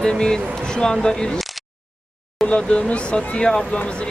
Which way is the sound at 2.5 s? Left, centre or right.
Left.